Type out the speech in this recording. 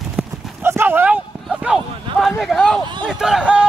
Let's go, Hell. Let's go. My nigga, Hell. We to the hell.